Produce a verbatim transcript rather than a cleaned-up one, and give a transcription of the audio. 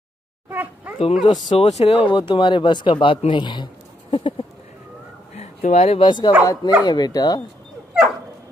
तुम जो सोच रहे हो वो तुम्हारे बस का बात नहीं है। तुम्हारे बस का बात नहीं है बेटा।